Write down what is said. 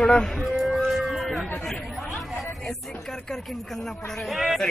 थोड़ा ऐसे कर कर के निकलना पड़ रहा है।